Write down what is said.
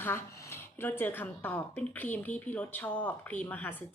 คะพี่รถเจอคำตอบเป็นครีมที่พี่รถชอบครีมมหัศ